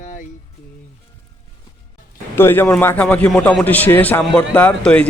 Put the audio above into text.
তো এই যে আমার মাখামাখি মোটামুটি শেষ আম ভর্তার। তো এই।